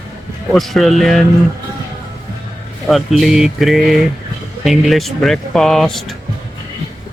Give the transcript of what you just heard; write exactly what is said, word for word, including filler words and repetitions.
Australian Earl Grey, English breakfast.